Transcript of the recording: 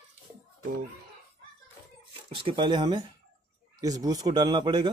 तो उसके पहले हमें इस बूस को डालना पड़ेगा।